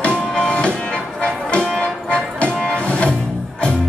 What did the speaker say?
(no speech)